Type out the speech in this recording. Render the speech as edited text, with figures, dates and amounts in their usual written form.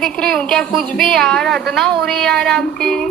दिख रही हूँ क्या? कुछ भी यार, हद ना हो रही यार आपकी।